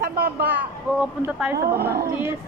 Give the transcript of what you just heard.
Sa baba. Oo, punta tayo sa baba, please.